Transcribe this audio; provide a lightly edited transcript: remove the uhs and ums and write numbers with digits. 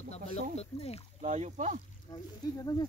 Nabaluktot na eh. Layo pa. Ay, hindi, yan na yan.